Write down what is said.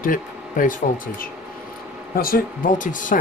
Dip, base voltage. That's it, voltage set.